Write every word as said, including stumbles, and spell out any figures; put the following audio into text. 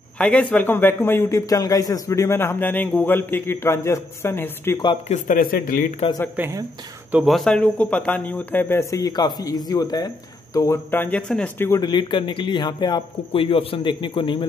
Hi guys, welcome back to my YouTube channel. Guys, इस video में ना हम जानेंगे गूगल पे की ट्रांजैक्शन हिस्ट्री को आप किस तरह से डिलीट कर सकते हैं। तो बहुत सारे लोगों को पता नहीं होता है, वैसे ये काफ़ी इजी होता है। तो ट्रांजैक्शन हिस्ट्री को डिलीट करने के लिए यहाँ पे आपको कोई भी ऑप्शन देखने को नहीं मिलता।